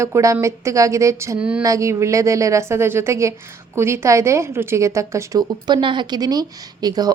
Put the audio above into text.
ಕೂಡ ಮೆತ್ತಗಾಗಿದೆ, ಚೆನ್ನಾಗಿ ವೀಳ್ಯದೆಲೆ ರಸದ ಜೊತೆಗೆ ಕುದೀತಾ ಇದೆ. ರುಚಿಗೆ ತಕ್ಕಷ್ಟು ಉಪ್ಪನ್ನು ಹಾಕಿದ್ದೀನಿ. ಈಗ.